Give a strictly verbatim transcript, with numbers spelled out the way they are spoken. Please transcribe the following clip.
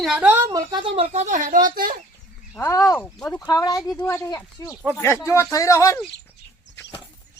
હેડો મલકા તો મલકા તો હેડો હતે. હવ, બધું ખવડાવી દીધું હતું, હેડશું. ઓ ભેંસ જેવો થઈ રહ્યો ને.